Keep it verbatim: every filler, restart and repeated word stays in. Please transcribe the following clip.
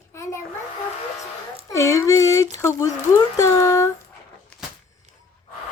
Anne bak, havuz burada. Evet, havuz burada.